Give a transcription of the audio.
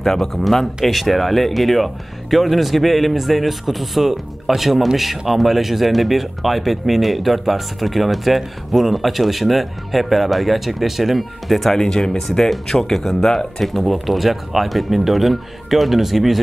Bakımından eşdeğer hale geliyor. Gördüğünüz gibi elimizde henüz kutusu açılmamış, ambalaj üzerinde bir iPad mini 4 var, 0 kilometre. Bunun açılışını hep beraber gerçekleştirelim. Detaylı incelemesi de çok yakında Teknoblog'da olacak. iPad mini 4'ün gördüğünüz gibi